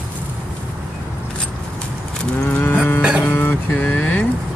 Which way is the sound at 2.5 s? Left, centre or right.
Left.